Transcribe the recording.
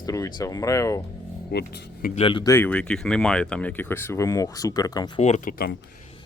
Реєструється в МРЕО. От для людей, у яких немає там якихось вимог суперкомфорту, там.